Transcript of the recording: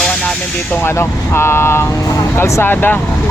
Gawa namin dito ang kalsada.